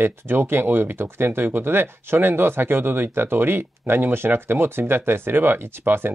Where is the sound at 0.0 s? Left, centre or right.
Right.